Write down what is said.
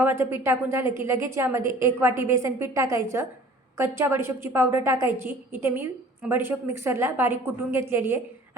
गव्हाचं पीठ टाकून झालं की लगेच यामध्ये 1 वाटी बेसन पीठ टाकायचं, कच्च्या बडीशेपची पावडर टाकायची. इथे मी बडीशेप मिक्सरला बारीक कुटून घेतलेली आहे.